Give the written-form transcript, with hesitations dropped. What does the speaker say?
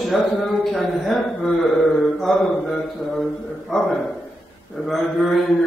Shiatsu can help part of that problem by doing.